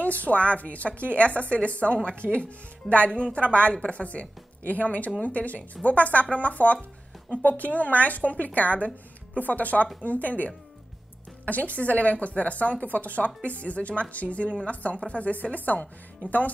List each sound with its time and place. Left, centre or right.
0.0 s speech: left